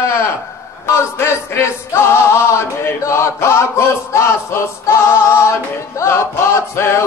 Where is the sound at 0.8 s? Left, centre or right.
Left.